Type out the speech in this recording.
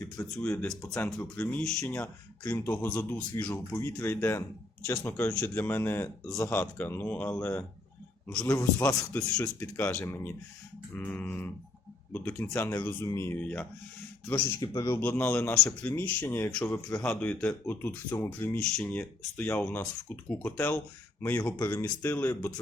Працює десь по центру приміщення. Крім того, задув свіжого повітря йде. Чесно кажучи, для мене загадка. Ну, але можливо, з вас хтось щось підкаже мені. Бо до кінця не розумію я. Трошечки переобладнали наше приміщення. Якщо ви пригадуєте, отут в цьому приміщенні стояв у нас в кутку котел. Ми його перемістили, бо